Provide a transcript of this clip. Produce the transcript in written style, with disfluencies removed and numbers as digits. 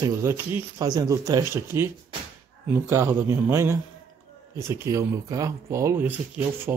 Senhores, aqui fazendo o teste aqui no carro da minha mãe, né? Esse aqui é o meu carro, Polo, e esse aqui é o Focus.